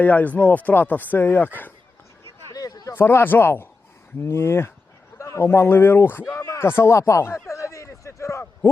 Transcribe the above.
Ай, знову втрата, все як. Фараджов. Ні. Оманливий рух. Косолапов. Остановились вчетвером.